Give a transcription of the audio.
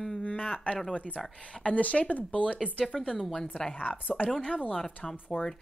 Matte, I don't know what these are. And the shape of the bullet is different than the ones that I have. So I don't have a lot of Tom Ford.